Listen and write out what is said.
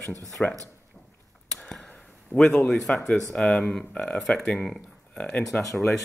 Of threat. With all these factors affecting international relations,